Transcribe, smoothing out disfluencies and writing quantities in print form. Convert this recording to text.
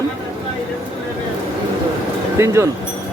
তিনজন।